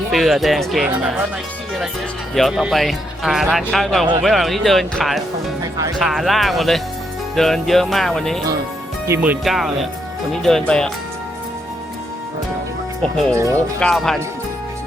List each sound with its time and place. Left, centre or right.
0.1 s speech: centre
0.9 s speech: centre
2.3 s speech: centre
5.7 s speech: right
6.0 s speech: centre
9.4 s speech: centre
10.4 s speech: centre
13.0 s speech: centre
13.3 s speech: right
13.9 s speech: centre